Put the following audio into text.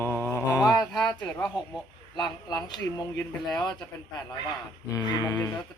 แต่ว่าถ้าเกิดว่า6 โมงหลัง4 โมงเย็นไปแล้วจะเป็น800 บาท อืม 4 โมงเย็นแล้วจะ